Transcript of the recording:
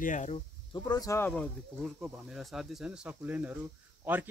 थुप्रो छ। अब फुलको भनेर साध्यै छैन, सकुलेन्टहरू।